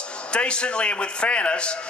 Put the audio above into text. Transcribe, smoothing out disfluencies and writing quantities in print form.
Decently and with fairness.